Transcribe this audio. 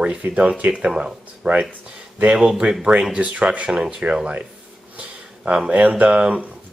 If you don't kick them out, right? They will bring destruction into your life. And